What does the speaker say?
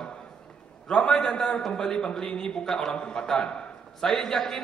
Ramai di antara pembeli-pembeli ini bukan orang tempatan. Saya yakin.